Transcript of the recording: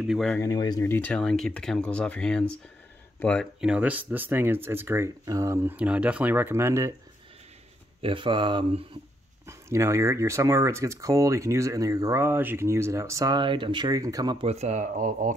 Be wearing anyways in your detailing, keep the chemicals off your hands. But you know, this thing is, it's great. You know, I definitely recommend it. If you know, you're somewhere where it gets cold, you can use it in your garage, you can use it outside. I'm sure you can come up with all